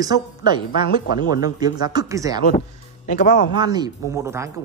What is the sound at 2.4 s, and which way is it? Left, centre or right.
Speech, left.